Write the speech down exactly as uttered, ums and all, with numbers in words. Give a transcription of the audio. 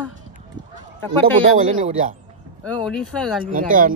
တော့ဘတော့ဝဲလည်းနေဦးရ เออโอลิเซอร์กัน นั่นแต่。